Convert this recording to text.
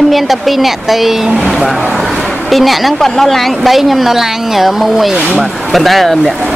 មានតែ2នាក់ទេ។ បាទ 2នាក់ហ្នឹងគាត់នៅឡាញ3 ខ្ញុំនៅឡាញ1។ បាទ ប៉ុន្តែអ្នក